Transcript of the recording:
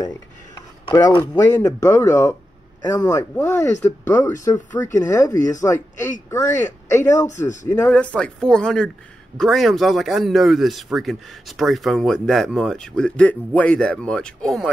But I was weighing the boat up, and I'm like, why is the boat so freaking heavy? It's like 8 ounces. You know, that's like 400 grams. I was like, I know this freaking spray foam wasn't that much. It didn't weigh that much. Oh my